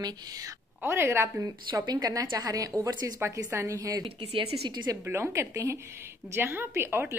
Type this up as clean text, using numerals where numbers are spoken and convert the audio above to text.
में। और अगर आप शॉपिंग करना चाह रहे हैं, ओवरसीज़ पाकिस्तानी हैं, किसी ऐसी सिटी से बिलोंग करते हैं जहां पे।